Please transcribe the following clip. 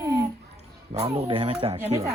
ร้อนลูก เดี๋ยวให้แม่จ๋าคีบ